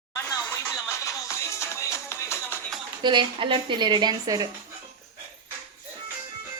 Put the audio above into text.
ತುಲೆ ಅಲ್ಲರ್ತಿಲ್ಲೇರು dancer.